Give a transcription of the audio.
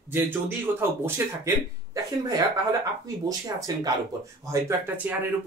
যে যদি কোথাও বসে থাকেন, দেখেন ভাইয়া, তাহলে আপনি বসে আছেন কার উপর? হয়তো একটা চেয়ারের উপর।